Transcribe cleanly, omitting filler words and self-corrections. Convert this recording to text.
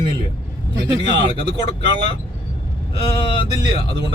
ഇല്ല. എന്നുവെച്ചിട്ടുണ്ടെങ്കിൽ ആൾക്കത് കൊടുക്കാനുള്ള ഇതില്ല. അതുകൊണ്ട്.